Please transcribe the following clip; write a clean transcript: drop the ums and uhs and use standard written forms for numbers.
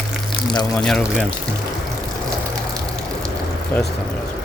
Dawno nie robiłem z tym. To jest ten rozmiar.